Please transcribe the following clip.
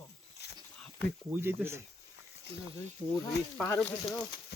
বাপরে, কই যাইতেছে? ওরে, পাহাড় উঠতেছে।